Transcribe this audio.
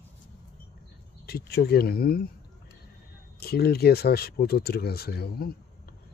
뒤쪽에는 길게 45도 들어가서요.